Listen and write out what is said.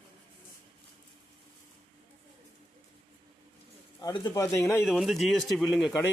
அடுத்து பார்த்தீங்கன்னா இது வந்து ஜிஎஸ்டி பில்லுங்க. கடை.